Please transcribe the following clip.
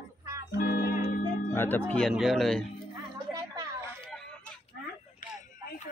ปลาตะเพียนเยอะเลย